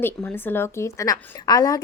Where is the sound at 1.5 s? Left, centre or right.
Left.